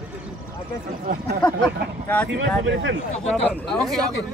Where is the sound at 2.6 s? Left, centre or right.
Right.